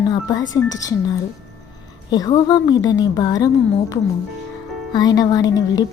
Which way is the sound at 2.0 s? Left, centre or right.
Centre.